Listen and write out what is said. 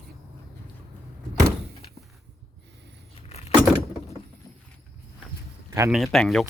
คันนี้แต่งยก